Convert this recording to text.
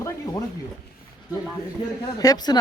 Da giyiyor, onu giyiyor. Hepsini.